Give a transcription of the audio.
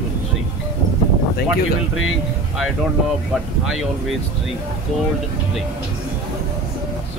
To drink. What Thank you. He will drink, I don't know, but I always drink cold drink.